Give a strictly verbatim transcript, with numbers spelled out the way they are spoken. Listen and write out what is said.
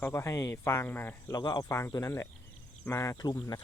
เขาก็ให้ฟางมา เราก็เอาฟางตัวนั้นแหละ มาคลุมนะครับ